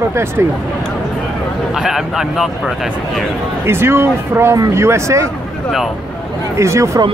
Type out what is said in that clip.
Protesting? I'm not protesting here. Is you from USA? No. Is you from